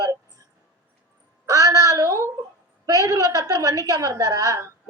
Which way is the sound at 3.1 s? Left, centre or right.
Right.